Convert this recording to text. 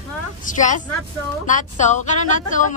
Huh? Stress? Not so. Not so. Kana not so.